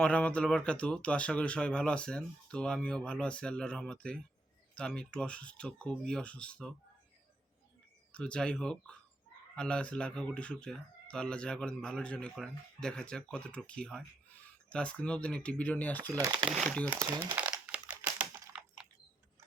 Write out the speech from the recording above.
রহমতুল্লাহ বরকাতু। তো আশা করি সবাই ভালো আছেন। তো আমিও ভালো আছি আল্লাহর রহমতে। তো আমি একটু অসুস্থ, খুবই অসুস্থ। তো যাই হোক, আল্লাহ কাছে লাখো কোটি শুকরিয়া। তো আল্লাহ যা করেন ভালোর জন্যই করেন। দেখা যাক কতটুকু কী হয়। তো আজকে নতুন একটি ভিডিও নিয়ে চলে আসছি, সেটি হচ্ছে।